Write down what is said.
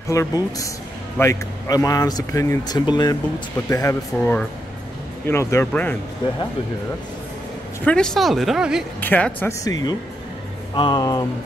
Pillar boots, like, in my honest opinion, Timberland boots, but they have it for, you know, their brand. They have it here. It's pretty solid. All right, cats, I see you.